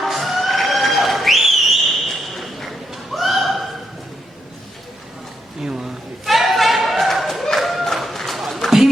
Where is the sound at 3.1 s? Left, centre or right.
Centre.